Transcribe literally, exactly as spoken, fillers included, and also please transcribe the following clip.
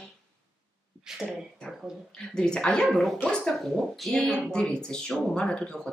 Три. Так. Виходить. Дивіться, а я беру ось таку і Нормально. Дивіться, що у мене тут виходить.